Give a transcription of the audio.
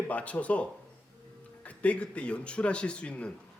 맞춰서 그때그때 연출하실 수 있는.